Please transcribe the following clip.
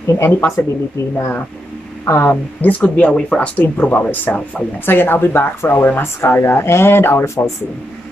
In any possibility na this could be a way for us to improve ourselves. Ayan. So, ayan, I'll be back for our mascara and our falsies.